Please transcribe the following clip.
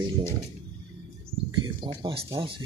Qué guapa estás, ¿eh?